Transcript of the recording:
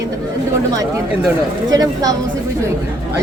എന്തുകൊണ്ട് മാറ്റി? എന്തുകൊണ്ട്? ചേട്ടൻ ഫ്ലവേഴ്സിൽ പോയി ചോദിക്കും.